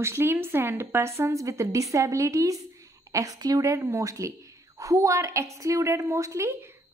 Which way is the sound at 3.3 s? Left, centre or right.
Right.